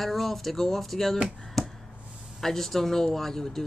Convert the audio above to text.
Off, they go off together. I just don't know why you would do